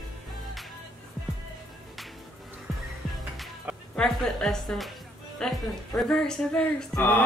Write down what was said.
Right foot, left stomp. Left foot, reverse, reverse.